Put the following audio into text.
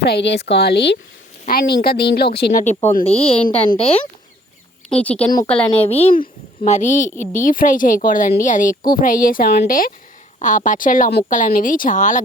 Fry చేసుకోవాలి. And ఇంకా దీంట్లో ఒక చిన్న టిప్ ఉంది, ఏంటంటే ఈ చికెన్ ముక్కలు అనేవి మరీ డీప్ ఫ్రై చేయకూడదండి. అది ఎక్కువ ఫ్రై చేసామంటే ఆ పచ్చళ్ళు ఆ ముక్కలు అనేవి చాలా.